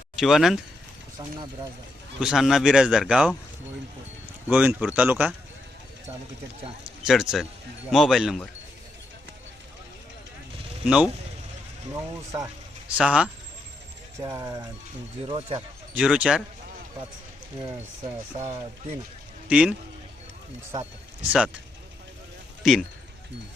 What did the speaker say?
शिवानंद. कुसांना बिराजदार. कुसांना बिराजदार, गाव? गोविंदपूर. गोविंदपूर, तालुका? तालुका चडचण. चडचण. Mobile number? 9 96. 6. 4 04. 04. 5 6 3. 3. 7. 7 3.